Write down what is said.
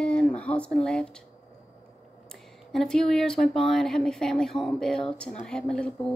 My husband left. And a few years went by and I had my family home built and I had my little boy.